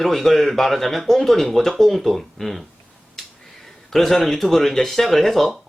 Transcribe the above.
이걸 말하자면 꽁돈인 거죠, 꽁돈. 그래서 저는 유튜브를 이제 시작을 해서.